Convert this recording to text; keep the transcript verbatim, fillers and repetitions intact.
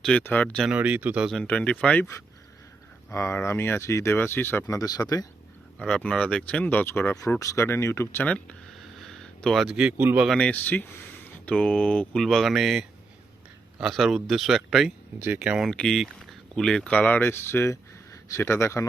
হচ্ছে third January two thousand twenty five, আর আমি আছি দেবাশিস আপনাদের সাথে, আর আপনারা দেখছেন Dashghara fruits garden YouTube channel. তো আজকে কুলবাগানে এসেছি। তো কুলবাগানে আসার উদ্দেশ্য একটাই, যে কেমন কি কুলের কালার এসছে সেটা দেখানো।